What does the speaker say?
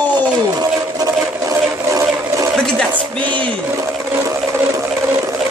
Look at that speed.